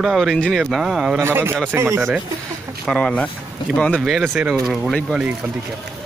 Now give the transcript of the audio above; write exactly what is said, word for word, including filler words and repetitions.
கூட அவர் இன்ஜினியர் தான், அவர் அந்த அளவுக்கு வேலை செய்ய மாட்டார், பரவாயில்ல. இப்போ வந்து வேலை செய்கிற ஒரு உழைப்பாளி பற்றி கேட்போம்.